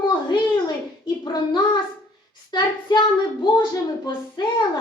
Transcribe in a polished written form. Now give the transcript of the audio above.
Могили і про нас старцями Божими по селах.